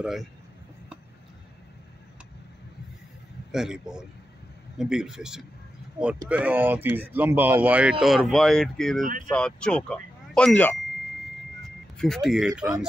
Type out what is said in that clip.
आए। पहली ball Nabeel facing और बहुत ही लंबा वाइट और वाइट के साथ चौका पंजा। 58 रन।